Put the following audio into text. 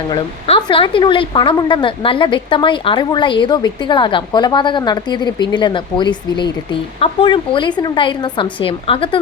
ആ ഫ്ളാറ്റിനുള്ളിൽ പണമുണ്ടെന്ന് നല്ല വ്യക്തമായി അറിവുള്ള ഏതോ വ്യക്തികളാകാം കൊലപാതകം നടത്തിയതിന് പിന്നിലെന്ന് പോലീസ് വിലയിരുത്തി. അപ്പോഴും പോലീസിനുണ്ടായിരുന്ന സംശയം അകത്ത്